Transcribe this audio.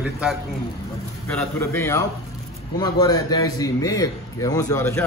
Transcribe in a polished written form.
Ele tá com uma temperatura bem alta. Como agora é 10h30, é 11 horas já.